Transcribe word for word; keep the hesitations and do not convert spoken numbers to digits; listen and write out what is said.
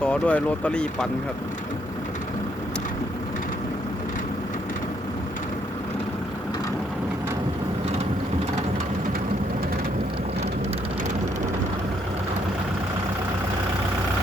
ต่อด้วยโรตารี่ปั่นครับ